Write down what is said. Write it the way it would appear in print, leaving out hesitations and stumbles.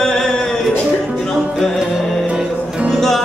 Eu não quero.